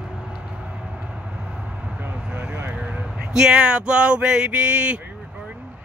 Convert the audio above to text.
I knew I heard it. Yeah, blow, baby. Are you recording?